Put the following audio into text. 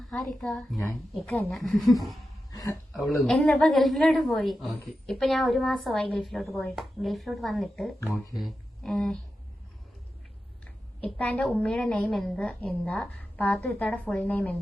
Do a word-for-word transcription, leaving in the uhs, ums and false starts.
ആരിക്ക? ഞാൻ. ഇക്ക തന്നെ. അവള്. എന്നിപ്പോ ഗൾഫിലോട്ട് പോയി. ഓക്കെ. ഇപ്പൊ ഞാൻ ഒരു മാസമായി ഗൾഫിലോട്ട് പോയിട്ട്, ഗൾഫിലോട്ട് വന്നിട്ട്. ഓക്കെ. ഏഹ്, ഇത്താന്റെ ഉമ്മയുടെ നെയിം എന്ത് എന്താ? പാത്തു ഇത്താടെ ഫുൾ നെയിം.